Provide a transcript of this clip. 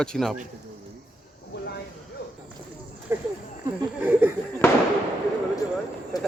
পাচ্ছি না।